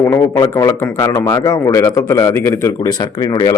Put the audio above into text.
உணவு பழக்க வழக்கம் காரணமாக அவங்களுடைய ரத்தத்தில் அதிகரித்திருக்கக்கூடிய சர்க்கரையினுடைய